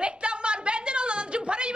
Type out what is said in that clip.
Reklam var, benden alın anacığım parayı.